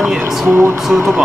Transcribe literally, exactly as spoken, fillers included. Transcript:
に創痛とか。